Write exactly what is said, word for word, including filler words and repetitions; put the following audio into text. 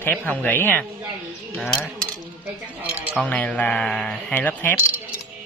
Thép không gỉ ha. Đó. Con này là hai lớp thép.